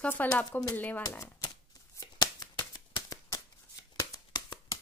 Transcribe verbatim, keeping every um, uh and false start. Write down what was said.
का फल आपको मिलने वाला है।